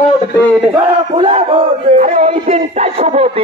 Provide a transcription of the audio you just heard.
দিন, আরে ওই দিনটাই শুভ দিন।